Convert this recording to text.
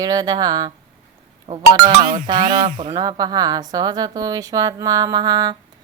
दहा. उपर अवतार पूर्ण पहा, सहज तू विश्वात्मा महा.